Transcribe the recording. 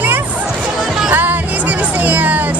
And he's going to be singing a